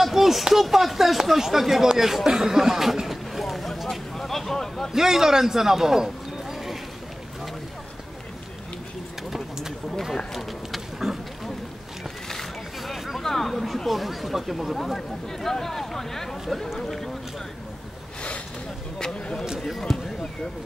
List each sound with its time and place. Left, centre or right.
0.0 s speech: centre
2.2 s a sound: centre
4.6 s a sound: centre
4.9 s speech: centre
11.0 s wild animals: centre
12.8 s a sound: centre
13.2 s speech: centre
13.8 s speech: centre
14.8 s speech: centre
19.9 s speech: centre